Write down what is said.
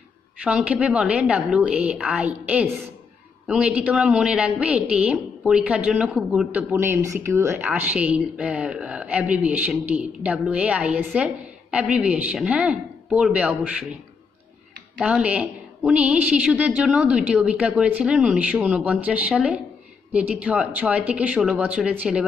সংক্ষেপে বলে WAIS। এবং এটি তোমরা মনে রাখবে, এটি পরীক্ষার জন্য খুব গুরুত্বপূর্ণ, MCQ আসে এই অ্যাব্রিভিয়েশনটি, WAIS এর অ্যাব্রিভিয়েশন, হ্যাঁ, পড়বে অবশ্যই। তাহলে উনি শিশুদের জন্য দুইটি অভিক্ষা করেছিলেন 1949 সালে, যেটি 6 থেকে 16 বছরের ছেলে।